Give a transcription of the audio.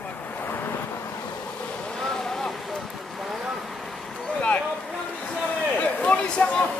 来，不要逆向哦。